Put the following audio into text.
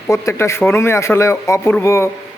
প্রত্যেকটা শোরুমই আসলে অপূর্ব।